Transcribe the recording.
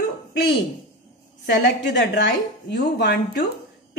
Clean. Select the drive you want to.